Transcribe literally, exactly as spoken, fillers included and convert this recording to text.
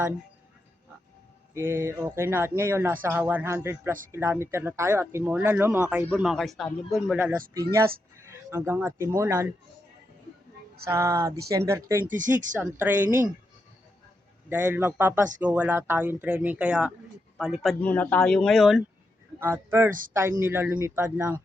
Eh, okay na. At ngayon, nasa one hundred plus kilometer na tayo Atimonan, no, mga kaibon, mga ka-Stanley Boy, mula Las Piñas hanggang Atimonan. Sa December twenty-six ang training. Dahil magpapasko, wala tayong training, kaya palipad muna tayo ngayon. At first time nila lumipad ng